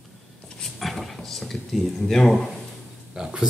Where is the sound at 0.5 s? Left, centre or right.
Centre.